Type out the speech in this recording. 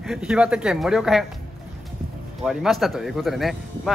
岩手県盛岡編終わりましたということでね。ま